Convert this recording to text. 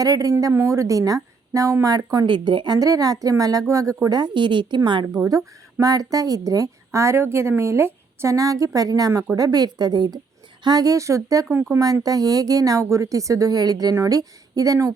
2ರಿಂದ 3 ದಿನ ನಾವು ಮಾಡಿಕೊಂಡಿದ್ರೆ, ಅಂದರೆ ರಾತ್ರಿ ಮಲಗುವಾಗ ಕೂಡ ಈ ರೀತಿ ಮಾಡ್ಬೋದು. ಮಾಡ್ತಾ ಇದ್ದರೆ ಆರೋಗ್ಯದ ಮೇಲೆ ಚೆನ್ನಾಗಿ ಪರಿಣಾಮ ಕೂಡ ಬೀರ್ತದೆ ಇದು. ಹಾಗೆ ಶುದ್ಧ ಕುಂಕುಮ ಅಂತ ಹೇಗೆ ನಾವು ಗುರುತಿಸೋದು ಹೇಳಿದರೆ ನೋಡಿ, ಇದನ್ನು.